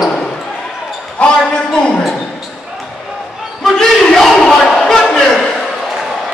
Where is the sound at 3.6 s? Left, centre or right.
Centre.